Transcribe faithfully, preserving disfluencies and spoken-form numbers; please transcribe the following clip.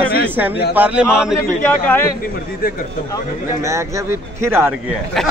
Assembly पार्लियामान। क्या कहा है? अपनी मर्जी से करता हूँ। मैं क्या भी फिर हार गया।